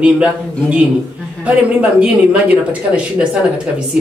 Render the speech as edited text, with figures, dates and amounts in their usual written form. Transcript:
Mlimba mjini. Pale Mlimba mjini maji yanapatikana shida sana katika visima.